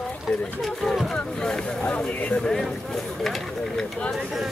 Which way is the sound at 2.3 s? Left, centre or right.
Centre.